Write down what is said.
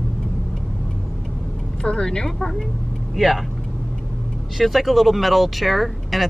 For her new apartment? Yeah. She has like a little metal chair and